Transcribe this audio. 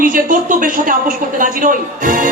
নিজের কর্তব্যের সাথে আপোষ করতে রাজি নই।